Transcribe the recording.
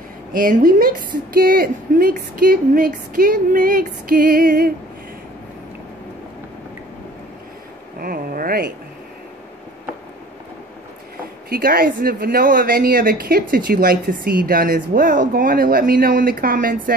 And we mix it, mix it, mix it, mix it. All right. If you guys know of any other kits that you'd like to see done as well, go on and let me know in the comment section.